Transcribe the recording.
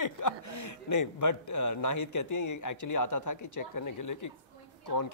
नहीं, बट नाहिद कहती हैं ये एक्चुअली आता था कि चेक करने के लिए कि कौन।